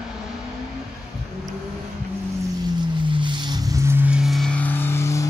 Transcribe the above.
(no speech)